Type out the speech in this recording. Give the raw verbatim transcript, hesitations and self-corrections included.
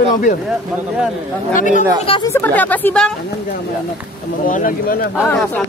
Mobil. Tapi komunikasi seperti apa sih, Bang? Sama Moana gimana?